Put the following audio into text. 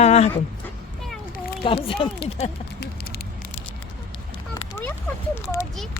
하고. 그냥 감사합니다. 아, 뭐야, 꽃은 뭐지?